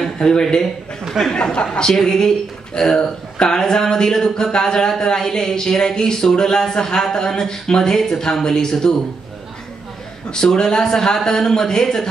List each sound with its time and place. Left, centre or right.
0.2 s a man's voice: left
10.3 s a man's voice: centre